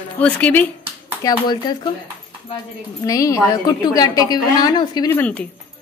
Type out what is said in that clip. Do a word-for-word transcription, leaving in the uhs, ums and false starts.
उसकी भी क्या बोलते हैं उसको, नहीं कुट्टू के आटे की भी बनाओ ना, उसकी भी नहीं बनती।